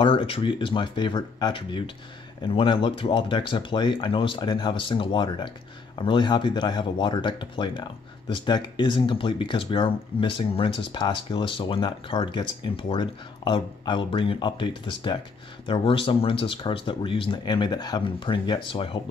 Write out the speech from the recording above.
Water attribute is my favorite attribute, and when I looked through all the decks I play, I noticed I didn't have a single water deck. I'm really happy that I have a water deck to play now. This deck is incomplete because we are missing Marincess Pascalus, so when that card gets imported, I will bring you an update to this deck. There were some Marincess cards that were used in the anime that haven't been printed yet, so I hope